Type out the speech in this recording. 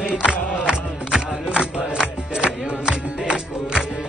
ഞാനും വരട്ടെയോ നിന്റെ കൂടെ.